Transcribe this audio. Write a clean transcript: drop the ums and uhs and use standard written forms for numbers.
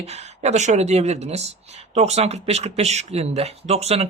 Ya da şöyle diyebilirdiniz. 90 45 45 üçgeninde 90'ın